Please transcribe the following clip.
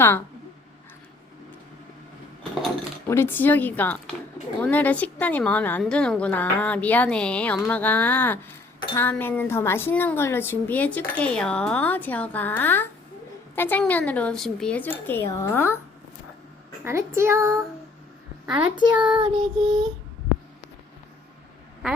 우리 지혁이가 오늘의 식단이 마음에 안 드는구나. 미안해. 엄마가 다음에는 더 맛있는 걸로 준비해줄게요. 재혁아. 짜장면으로 준비해줄게요. 알았지요? 알았지요, 우리 애기?